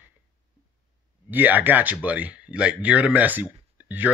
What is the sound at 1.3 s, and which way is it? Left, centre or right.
Speech, right.